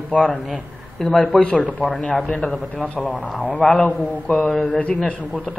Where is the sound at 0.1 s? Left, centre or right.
Centre.